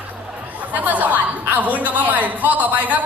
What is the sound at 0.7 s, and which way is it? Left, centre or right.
Speech, right.